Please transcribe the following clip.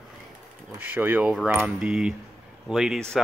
We'll show you over on the ladies' side.